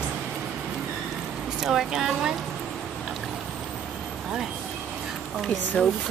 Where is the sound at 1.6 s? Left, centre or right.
Centre.